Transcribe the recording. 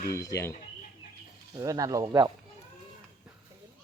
บีเจียง เออนัดหลอกแล้ว